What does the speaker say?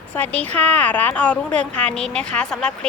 สวัสดีค่ะ ร้านอรุ่งเรืองพาณิชย์นะคะสำหรับคลิป